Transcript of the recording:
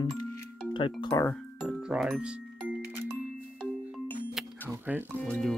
type car that drives. Okay, we'll do